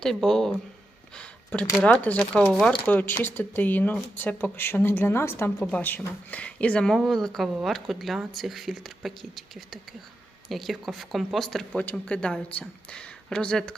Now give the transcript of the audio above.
Бо прибирати за кавоваркою, чистити її, ну, це поки що не для нас, там побачимо. І замовили кавоварку для цих фільтр-пакетиків таких, які в компостер потім кидаються. Розетка.